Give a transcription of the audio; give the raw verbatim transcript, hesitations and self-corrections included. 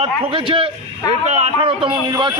ঠকেছে। এটা আঠারোতম নির্বাচন।